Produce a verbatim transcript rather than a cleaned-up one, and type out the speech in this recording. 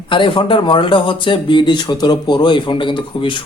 আর এই ফোনটার মডেলটা হচ্ছে বিডি সতেরো প্রো। এই ফোনটা কিন্তু খুবই।